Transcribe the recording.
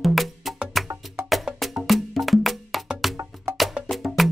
(no speech)